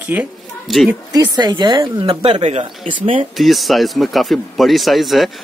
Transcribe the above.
देखिए जी, ये 30 साइज है, 90 रुपए का। इसमें 30 साइज में काफी बड़ी साइज है।